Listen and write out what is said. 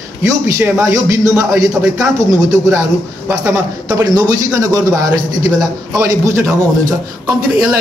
यो विषयमा, यो बिन्दुमा अहिले तपाईँ कहाँ पुग्नुभयो, त्यो कुराहरू वास्तवमा तपाईँले नबुझिकन गर्नुभएको रहेछ त्यति बेला। अब अहिले बुझ्ने ठाउँमा हुनुहुन्छ, कम्तीमा यसलाई।